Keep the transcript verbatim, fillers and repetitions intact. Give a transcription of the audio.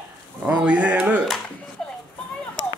Oh yeah, look.